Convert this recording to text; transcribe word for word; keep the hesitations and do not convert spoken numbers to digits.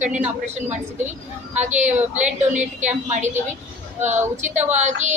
ಕಣ್ಣಿನ ಆಪರೇಷನ್ ಮಾಡಿಸಿದ್ದೀವಿ. ಹಾಗೆ blood donate camp ಮಾಡಿದ್ದೀವಿ. ಆ, ಉಚಿತವಾಗಿ.